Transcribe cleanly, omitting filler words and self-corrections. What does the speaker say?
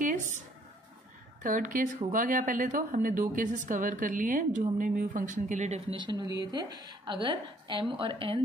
Case होगा क्या? पहले तो हमने दो केसेस कवर कर लिए हैं जो हमने म्यू फंक्शन के लिए डेफिनेशन में लिए थे। अगर m और n।